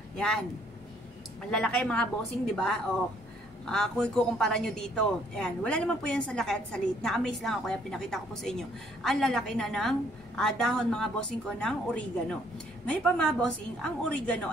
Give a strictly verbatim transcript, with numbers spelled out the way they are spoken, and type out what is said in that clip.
Yan. Ang lalaki mga bossing, di ba? O, uh, kung ikukumpara nyo dito. Ayan. Wala naman po yan sa laki at sa liit. Na-amaze lang ako kaya pinakita ko po sa inyo. Ang lalaki na ng uh, dahon mga bossing ko ng oregano. Ngayon pa mga bossing, ang oregano.